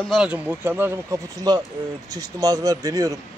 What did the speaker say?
Kendi aracım bu. Kendi aracımın kaputunda çeşitli malzemeler deniyorum.